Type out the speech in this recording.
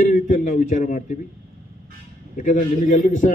ರೀತಿಯಲ್ಲಿ ನಾವು ವಿಚಾರ ಮಾಡ್ತೀವಿ. ಯಾಕಂದರೆ ನಿಮಗೆಲ್ಲರಿಗೂ ಸಹ.